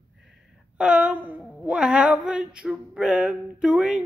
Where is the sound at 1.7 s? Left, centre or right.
Centre.